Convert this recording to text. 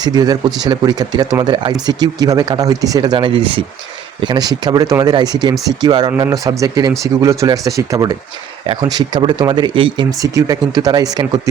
2025 সালে পরীক্ষার্থীরা তোমাদের এমসিকিউ কীভাবে কাটা হইতেছে এটা জানাই দিয়েছি। এখানে শিক্ষা বোর্ডে তোমাদের আইসিটি এমসিকিউ আর অন্যান্য সাবজেক্টের এমসিকিউগুলো চলে আসছে শিক্ষা বোর্ডে। এখন শিক্ষা বোর্ডে তোমাদের এই এমসিকিউটা কিন্তু তারা স্ক্যান করতে।